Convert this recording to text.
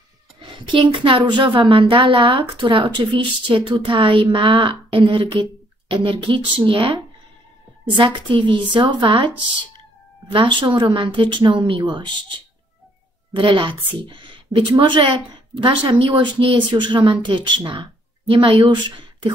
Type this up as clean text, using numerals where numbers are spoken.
Piękna różowa mandala, która oczywiście tutaj ma energicznie zaktywizować Waszą romantyczną miłość w relacji. Być może Wasza miłość nie jest już romantyczna. Nie ma już tych